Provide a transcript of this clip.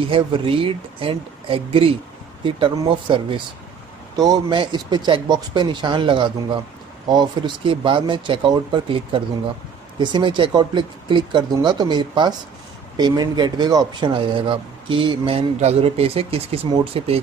Have read and agree the term of service, तो मैं इस पर चेक बॉक्स पे निशान लगा दूंगा और फिर उसके बाद मैं चेकआउट पर क्लिक कर दूंगा। जैसे मैं चेकआउट पर क्लिक कर दूंगा तो मेरे पास पेमेंट गेटवे का ऑप्शन आ जाएगा कि मैं रेज़रपे से किस किस मोड से पे।